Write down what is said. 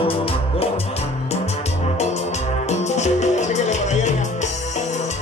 Chéquele por allá, oiga.